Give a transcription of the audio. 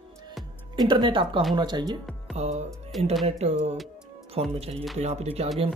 Internet आपका होना चाहिए, इंटरनेट फ़ोन में चाहिए। तो यहाँ पे देखिए आगे हम।